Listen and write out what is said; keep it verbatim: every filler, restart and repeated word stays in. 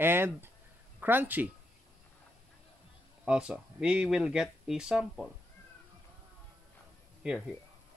and crunchy. Also, we will get a sample. Here, here.